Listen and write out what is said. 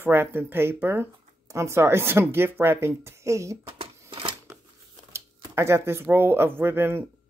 Wrapping paper. I'm sorry, some gift wrapping tape. I got this roll of ribbon.